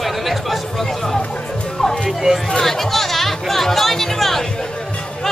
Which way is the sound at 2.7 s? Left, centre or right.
Centre.